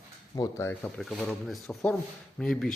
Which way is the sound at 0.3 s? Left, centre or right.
Left.